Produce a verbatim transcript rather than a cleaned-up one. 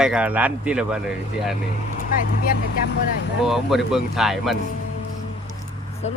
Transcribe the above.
กับร้านที่ละบัดเลยที่อันนี้ ป้ายทะเบียนก็จำบ่ได้ บ่ผมบ่ได้เบิ่งถ่ายมัน ส